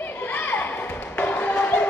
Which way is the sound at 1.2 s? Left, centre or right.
Left.